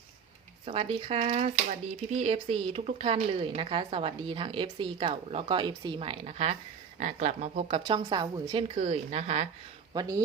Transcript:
สวัสดีค่ะ สวัสดีพี่พี่ FC ทุกๆท่านเลยนะคะ สวัสดีทั้ง FC เก่าแล้วก็ FC ใหม่นะคะกลับมาพบกับช่องสาวหวึงเช่นเคยนะคะ วันนี้